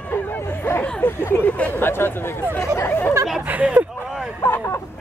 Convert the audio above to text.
I tried to make it sexy. That's it. All right.